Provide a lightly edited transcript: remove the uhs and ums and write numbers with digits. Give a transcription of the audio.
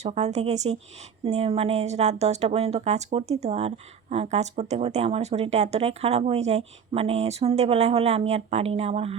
সকাল থেকে সেই মানে রাত 10টা পর্যন্ত কাজ করতি তো, আর কাজ করতে করতে আমার শরীরটা এতটাই খারাপ হয়ে যায়, মানে সন্ধেবেলায় হলে আমি আর পারি না, আমার।